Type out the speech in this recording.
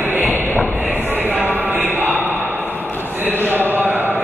Следующая пара.